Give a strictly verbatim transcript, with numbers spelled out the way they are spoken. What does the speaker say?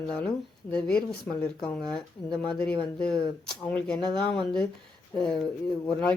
இருந்தாலும் இந்த வேர்வை ஸ்மெல் இருக்கவங்க, இந்த மாதிரி வந்து அவங்களுக்கு என்ன தான் வந்து ஒரு நாளைக்கு.